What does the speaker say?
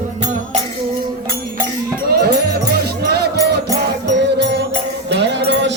বৈষ্ণব ঠাকুর দয়ার।